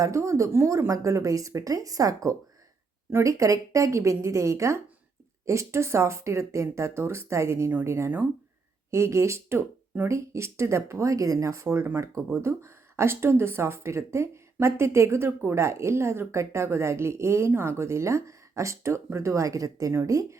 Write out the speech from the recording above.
ಅದು ಒಂದು 3 ಮಗ್ಗಲು ಬೇಯಿಸ್ಬಿಟ್ರೆ ಸಾಕು. ನೋಡಿ, ಕರೆಕ್ಟಾಗಿ ಬೆಂದಿದೆ. ಈಗ ಎಷ್ಟು ಸಾಫ್ಟ್ ಇರುತ್ತೆ ಅಂತ ತೋರಿಸ್ತಾ ಇದ್ದೀನಿ ನೋಡಿ ನಾನು. ಹೀಗೆ ಎಷ್ಟು ನೋಡಿ, ಇಷ್ಟು ದಪ್ಪವಾಗಿ ಇದನ್ನು ಫೋಲ್ಡ್ ಮಾಡ್ಕೋಬೋದು, ಅಷ್ಟೊಂದು ಸಾಫ್ಟ್ ಇರುತ್ತೆ. ಮತ್ತು ತೆಗೆದ್ರೂ ಕೂಡ ಎಲ್ಲಾದರೂ ಕಟ್ಟಾಗೋದಾಗಲಿ ಏನೂ ಆಗೋದಿಲ್ಲ, ಅಷ್ಟು ಮೃದುವಾಗಿರುತ್ತೆ ನೋಡಿ.